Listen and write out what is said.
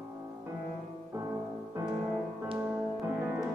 (no speech)